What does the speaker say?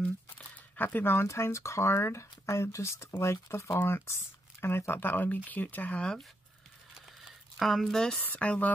Happy Valentine's card. I just liked the fonts and I thought that would be cute to have. This, I love.